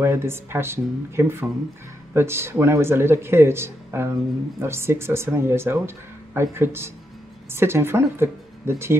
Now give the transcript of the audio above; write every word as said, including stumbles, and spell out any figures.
Where this passion came from. But when I was a little kid, um, of six or seven years old, I could sit in front of the, the T V.